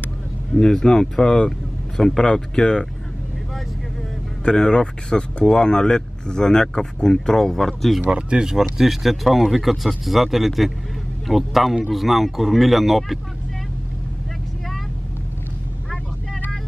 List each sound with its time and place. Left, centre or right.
0.5 s speech: centre
4.5 s speech: centre
8.1 s speech: centre